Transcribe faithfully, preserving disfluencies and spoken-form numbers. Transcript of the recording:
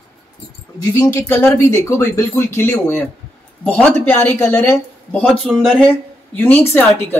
Weaving के colour भी देखो भाई, बिल्कुल खिले हुए हैं, बहुत प्यारे कलर है, बहुत सुंदर है, यूनिक से आर्टिकल।